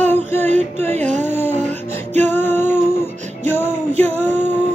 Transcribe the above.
Hauskoja juttuja, yo, yo, yo.